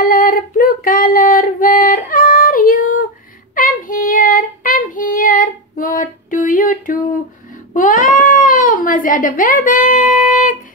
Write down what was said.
Blue color, where are you? I'm here, I'm here. What do you do? Wow, masih ada bebek.